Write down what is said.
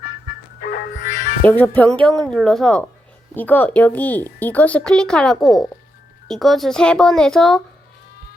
여기서 변경을 눌러서 이거 여기 이것을 클릭하라고 이것을 세 번 해서.